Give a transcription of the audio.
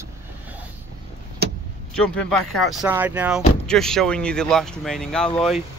Jumping back outside now, just showing you the last remaining alloy.